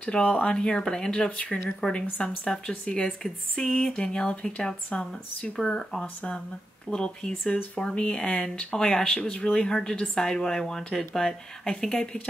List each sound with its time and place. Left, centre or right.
0.0 s speech: centre